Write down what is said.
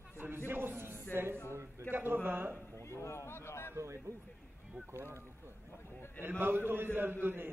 C'est le 06 16 81. Elle m'a autorisé à le donner.